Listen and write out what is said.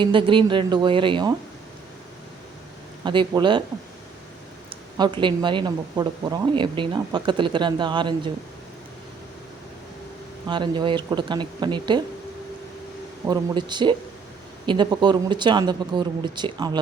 இந்த க்ரீன் ரெண்டு ஒயரையும் அதே போல் அவுட்லைன் மாதிரி நம்ம போட போகிறோம். எப்படின்னா பக்கத்தில் இருக்கிற அந்த ஆரஞ்சு ஒயர் கூட கனெக்ட் பண்ணிவிட்டு ஒரு முடிச்சு, இந்த பக்கம் ஒரு முடிச்சு, அந்த பக்கம் ஒரு முடிச்சு, அவ்வளோ.